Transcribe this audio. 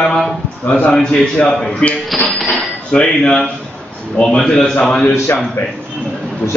吗？从上面切，切到北边，所以呢，我们这个长方就是向北，就向。